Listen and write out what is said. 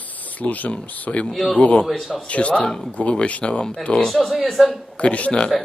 Служим своим гуру, чистым гуру Вайшнавам, то Кришна